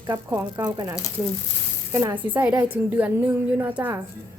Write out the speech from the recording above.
กับของเก่าก็น่าสิใช้ได้ถึงเดือนหนึ่งอยู่เนาะจ้า